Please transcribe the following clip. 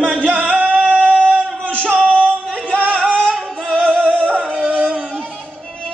مگر گشاده گردد.